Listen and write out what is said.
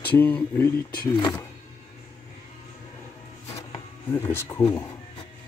1982. That is cool.